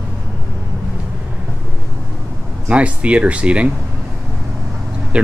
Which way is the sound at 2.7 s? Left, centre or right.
Right.